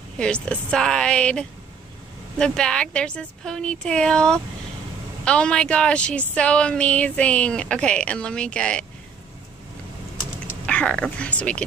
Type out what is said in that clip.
Here's the side. The back, there's his ponytail. Oh my gosh, he's so amazing. Okay, and let me get her so we can